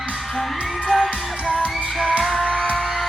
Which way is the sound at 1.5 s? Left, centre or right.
Left.